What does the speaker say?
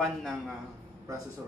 Ng processor.